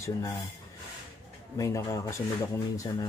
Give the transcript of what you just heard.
Na may nakakasunod ako minsan na.